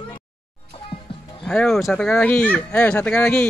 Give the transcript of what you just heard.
Ayo satu kali lagi. Ayo satu kali lagi.